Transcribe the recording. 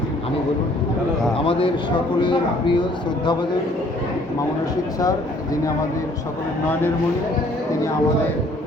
আমি বলব, আমাদের সকলের প্রিয় শ্রদ্ধাভাজন মামুন রশিদ স্যার, যিনি আমাদের সকলের নয়নের মণি, তিনি আমাদের।